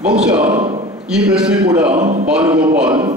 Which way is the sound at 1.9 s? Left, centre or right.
Right.